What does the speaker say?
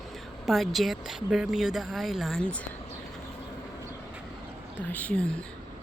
Paget, Bermuda Islands. Tapos yun.